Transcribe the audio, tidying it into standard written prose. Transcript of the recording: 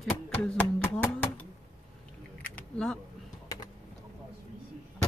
Quelques endroits. Là.